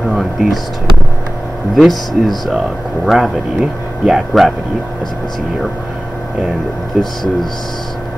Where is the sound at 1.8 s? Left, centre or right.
Centre.